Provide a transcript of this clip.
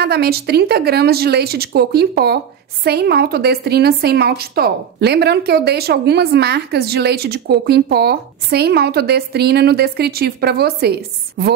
Aproximadamente 30 gramas de leite de coco em pó, sem maltodextrina, sem maltitol. Lembrando que eu deixo algumas marcas de leite de coco em pó, sem maltodextrina, no descritivo para vocês. Vou